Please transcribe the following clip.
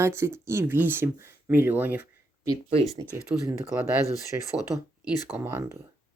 15,8 мільйонів підписників. Тут він докладає зазвичай фото із командою.